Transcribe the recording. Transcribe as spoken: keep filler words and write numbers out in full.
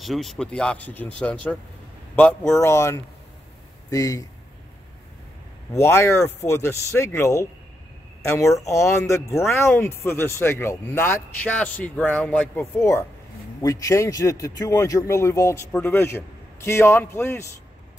Zeus with the oxygen sensor, but we're on the wire for the signal and we're on the ground for the signal, not chassis ground like before. Mm-hmm. We changed it to two hundred millivolts per division. Key on, please.